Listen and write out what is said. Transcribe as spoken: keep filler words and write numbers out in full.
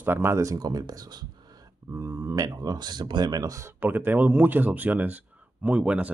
Más de cinco mil pesos. Menos, ¿no? Si se puede menos. Porque tenemos muchas opciones muy buenas.